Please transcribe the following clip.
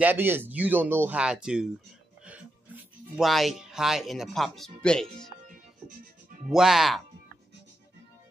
That because you don't know how to write high in the proper space. Wow.